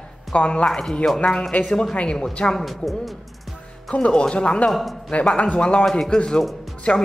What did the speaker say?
Còn lại thì hiệu năng Exynos 2100 thì cũng không được ổn cho lắm đâu. Đấy, bạn đang dùng Android thì cứ sử dụng Xiaomi.